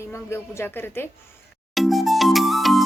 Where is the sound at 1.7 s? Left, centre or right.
Centre.